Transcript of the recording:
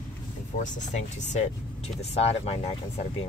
And force this thing to sit to the side of my neck instead of being